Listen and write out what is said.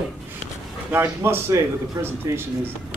Now, I must say that the presentation is